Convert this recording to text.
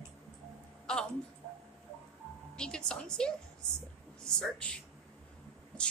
Any good songs here? Search.